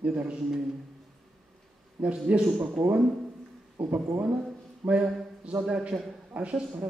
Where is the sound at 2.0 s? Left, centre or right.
Right.